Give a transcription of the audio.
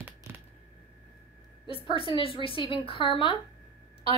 This person is receiving karma.